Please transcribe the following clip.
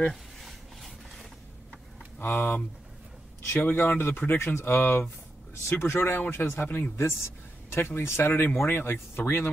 Shall we go on to the predictions of Super Showdown, which is happening this technically Saturday morning at like 3 in the